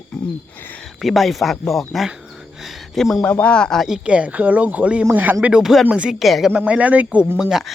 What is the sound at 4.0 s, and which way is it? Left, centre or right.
Speech, right.